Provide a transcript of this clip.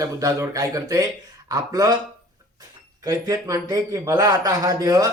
बुद्धाजवळ काय करते, आपलं कैफियत मांडते की मला आता हा देह.